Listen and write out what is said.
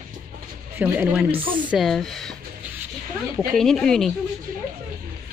فيهم الألوان بزاف وكاينين unis.